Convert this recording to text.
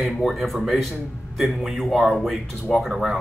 More information than when you are awake just walking around.